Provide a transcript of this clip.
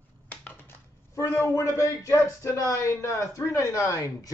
For the Winnipeg Jets to 399,